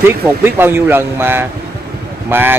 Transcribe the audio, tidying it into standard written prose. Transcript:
Thuyết phục biết bao nhiêu lần mà.